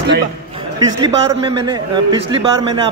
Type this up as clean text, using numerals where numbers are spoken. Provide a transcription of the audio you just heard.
पिछली बार मैंने।